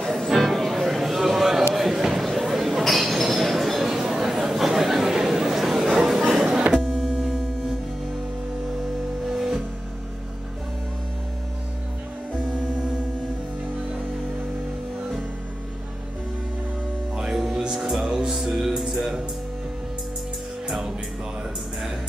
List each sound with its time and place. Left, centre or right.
0.1 s music: centre
2.0 s a sound: centre
2.8 s clink: centre
4.0 s chatter: centre
5.1 s a sound: centre
6.8 s music: centre
7.1 s music: centre
9.3 s music: centre
17.1 s music: centre